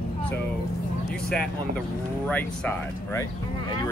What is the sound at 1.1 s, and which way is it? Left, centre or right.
Speech, centre.